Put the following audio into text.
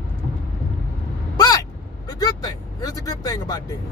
But the good thing, here's the good thing about this.